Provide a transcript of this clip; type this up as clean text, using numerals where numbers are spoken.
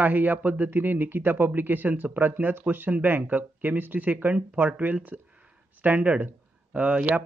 आहे या पद्धतीने Nikita पब्लिकेशनचं प्रज्ञाच question bank chemistry second for 12th standard या.